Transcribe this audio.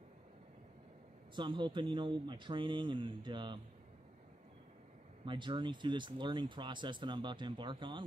So I'm hoping, you know, my training and my journey through this learning process that I'm about to embark on.